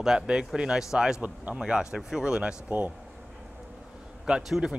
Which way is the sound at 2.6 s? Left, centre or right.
Right.